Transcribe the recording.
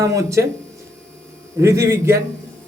নাম হচ্ছে রীতিবিজ্ঞান।